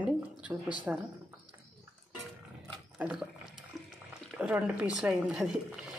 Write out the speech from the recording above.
చూపిస్తాను. అదిగో 2 పీసులు అయింది అది.